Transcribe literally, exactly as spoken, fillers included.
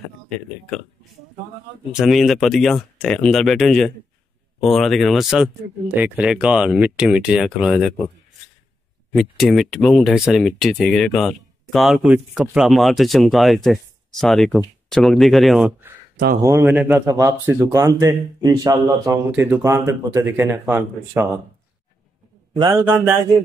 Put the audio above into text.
ये देखो जमीन ते पतिया ते अंदर बैठे जे और देखो वसल ते खरे कार मिट्टी मिट्टी जा करो। देखो मिट्टी मिट्टी बहुत ढेर सारी मिट्टी थी करे कार कार कोई कपड़ा मारते चमकाए ते सारी को चमकदी करे। हुन तां हुन मैंने पिया था वापसी दुकान ते, इंशाअल्लाह तां उथे दुकान ते पोते दिखे ने खानपुर शाह। Welcome back.